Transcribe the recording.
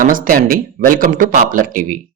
నమస్తే అండి, welcome to popular TV.